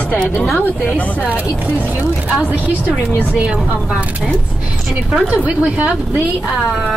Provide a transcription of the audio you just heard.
Nowadays, it is used as the History Museum of Athens, and in front of it we have the